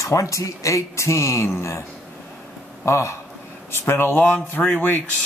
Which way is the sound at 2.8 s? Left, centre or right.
Left.